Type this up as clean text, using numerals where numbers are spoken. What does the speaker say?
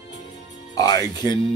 I can